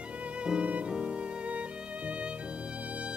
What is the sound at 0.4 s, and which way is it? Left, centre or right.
Music, right.